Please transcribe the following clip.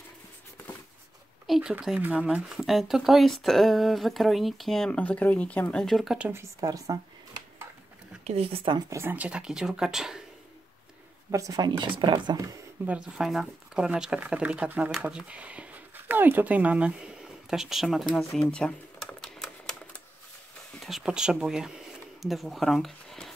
I tutaj mamy, to jest wykrojnikiem, dziurkaczem Fiskarsa. Kiedyś dostałam w prezencie taki dziurkacz. Bardzo fajnie się sprawdza. Bardzo fajna koroneczka, taka delikatna wychodzi. No i tutaj mamy też trzy maty na zdjęcia. Też potrzebuję dwóch rąk.